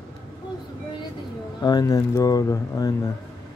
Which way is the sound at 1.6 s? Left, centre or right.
Centre.